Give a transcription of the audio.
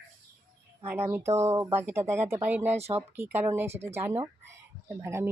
আর আমি তো বাকিটা দেখাতে পারি না, সব কী কারণে সেটা জানো। এবার আমি।